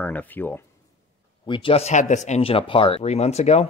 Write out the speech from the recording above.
Of fuel. We just had this engine apart 3 months ago.